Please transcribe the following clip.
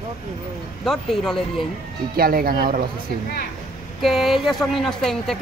Dos tiros le dieron. ¿Y qué alegan ahora los asesinos? Que ellos son inocentes.